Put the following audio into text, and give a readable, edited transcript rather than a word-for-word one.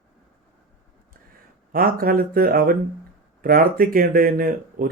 ആ കാലത്ത് അവൻ പ്രാർത്ഥിക്കേണ്ടതിന് ഒരു